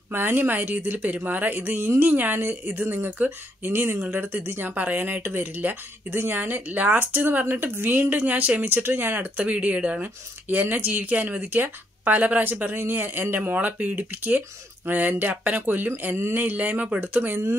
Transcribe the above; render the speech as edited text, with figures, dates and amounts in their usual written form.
മാന്യമായ രീതിയിൽ പെരുമാറുക. ഇത് ഇനി ഞാൻ ഇത് നിങ്ങൾക്ക് ഇനി നിങ്ങളുടെ അടുത്ത് ഇത് ഞാൻ പറയാനായിട്ട് വരില്ല. ഇത് ഞാൻ ലാസ്റ്റ് എന്ന് പറഞ്ഞിട്ട് വീണ്ടും ഞാൻ ക്ഷമിച്ചിട്ട് ഞാൻ അടുത്ത വീഡിയോ ഇടുകയാണ്. എന്നെ ജീവിക്കാൻ അനുവദിക്കുക. പല പ്രാവശ്യം പറഞ്ഞു, ഇനി എന്റെ മോളെ പീഡിപ്പിക്കുക, എന്റെ അപ്പനെ കൊല്ലും, എന്നെ ഇല്ലായ്മപ്പെടുത്തും എന്ന്.